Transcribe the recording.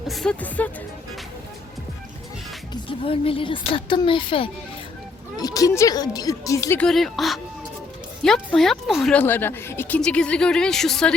Islat ıslat. Gizli bölmeleri ıslattın mı Efe? İkinci gizli görev. Ah! Yapma yapma oralara. İkinci gizli görevin şu sarı.